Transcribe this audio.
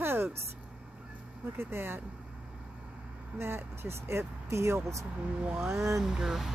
Coats. Look at that. That just, it feels wonderful.